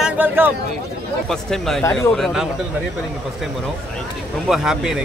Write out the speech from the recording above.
First time நான் இங்கே வரேன். நான் மட்டும் இல்ல, நிறைய பேர் இங்கே ஃபஸ்ட் டைம் வரோம். ரொம்ப ஹாப்பி.